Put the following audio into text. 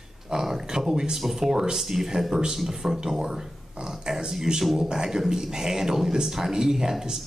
A couple weeks before, Steve had burst in the front door, as usual, bag of meat in hand, only this time he had this